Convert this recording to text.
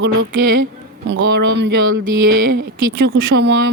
গুলোকে গরম জল দিয়ে কিছু সময়।